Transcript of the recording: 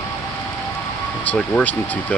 It's like worse than 2000.